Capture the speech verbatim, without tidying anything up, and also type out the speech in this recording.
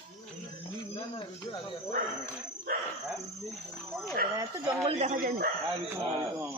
এত জঙ্গল দেখা যায় না।